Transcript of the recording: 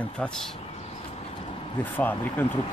De fabrică, într-o